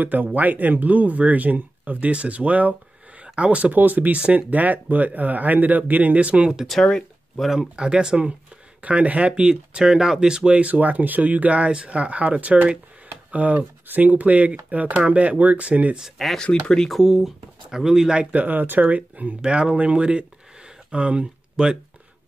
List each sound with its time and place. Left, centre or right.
0.0 s speech: right
3.7 s speech: right
7.5 s speech: right
8.8 s speech: right
9.3 s speech: right
10.5 s speech: right
16.2 s speech: centre
16.6 s speech: centre
16.9 s speech: centre
18.3 s speech: right
19.4 s speech: right
19.8 s a sound: right